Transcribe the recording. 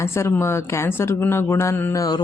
ಕ್ಯಾನ್ಸರ್ನ ಗುಣ.